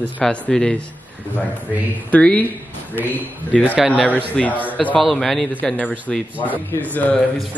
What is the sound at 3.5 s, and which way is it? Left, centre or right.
Speech, centre.